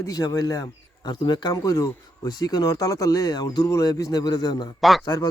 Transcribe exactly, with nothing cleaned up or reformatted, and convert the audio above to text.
দিশা পাইলাম। আর তুমি এক কাম করো, ওই চিকেন ওর তালা তালে আমার দুর্বল হয়ে বিছনায় পড়ে যায় না, চার পাঁচ।